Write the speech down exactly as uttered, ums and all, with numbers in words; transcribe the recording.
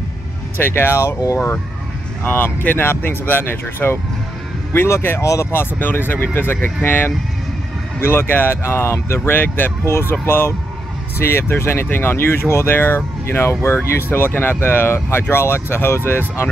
Take out or um, kidnap, things of that nature. So we look at all the possibilities that we physically can. We look at um, the rig that pulls the float, see if there's anything unusual there. You know, we're used to looking at the hydraulics, the hoses, under.